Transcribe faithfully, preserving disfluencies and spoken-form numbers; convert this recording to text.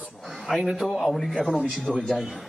আইনে তো আওয়ামী লীগ এখনো নিষিদ্ধ হয়ে যায়নি।